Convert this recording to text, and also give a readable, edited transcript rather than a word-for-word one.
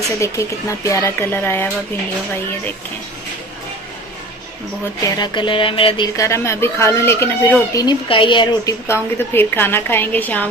से देखिए कितना प्यारा कलर आया हुआ भिंडियों का, ये देखें बहुत प्यारा कलर है। मेरा दिल कर रहा है मैं अभी खा लूँ, लेकिन अभी रोटी नहीं पकाई है। रोटी पकाऊंगी तो फिर खाना खाएंगे शाम।